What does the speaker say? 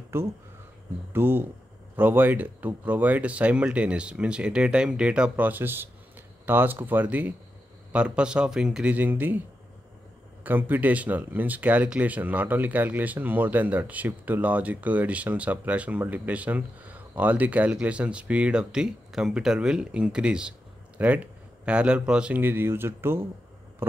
To provide simultaneous, means at a time, data process task for the purpose of increasing the computational, means calculation, not only calculation, more than that, shift, logic, addition, subtraction, multiplication, all the calculation speed of the computer will increase, right? Parallel processing is used to